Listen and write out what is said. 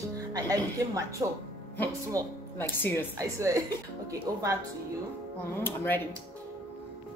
I became mature from small. Like, seriously. I swear. Okay, over to you. I'm ready.